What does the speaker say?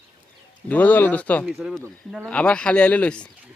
দুয়া দুয়া দোস্ত। আবার হালি আইলে লইস।